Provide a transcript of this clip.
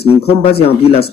སྙིང་ཁོམ་བས་ཡང་འདི་ལས་